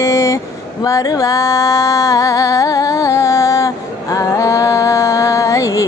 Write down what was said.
வருவாய்.